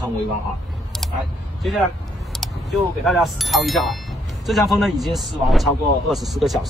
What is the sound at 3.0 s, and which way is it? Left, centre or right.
A man's voice, centre.